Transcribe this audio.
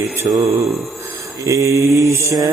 এই।